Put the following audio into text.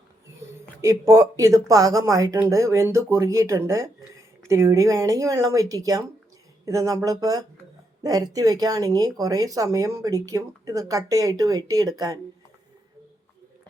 ഇപ്പോൾ ഇത് പാകമായിട്ടുണ്ട്, വെന്ത് കുറുകിയിട്ടുണ്ട്. ഇത്തിരി കൂടി വേണമെങ്കിൽ വെള്ളം വറ്റിക്കാം. ഇത് നമ്മളിപ്പോൾ നിരത്തി വെക്കുകയാണെങ്കിൽ കുറേ സമയം പിടിക്കും ഇത് കട്ടയായിട്ട് വെട്ടിയെടുക്കാൻ.